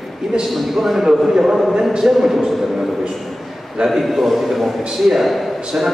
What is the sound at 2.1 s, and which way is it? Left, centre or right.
Speech, centre.